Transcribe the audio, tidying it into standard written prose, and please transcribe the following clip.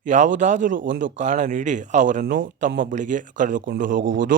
ಯಾವುದಾದರೂ ಒಂದು ಕಾರಣ ನೀಡಿ ಅವರನ್ನು ತಮ್ಮ ಬಳಿಗೆ ಕರೆದುಕೊಂಡು ಹೋಗುವುದು.